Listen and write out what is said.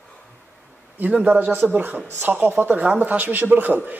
Ilm darajasi bir xil, saqofati, g'ami, tashvishi bir xil.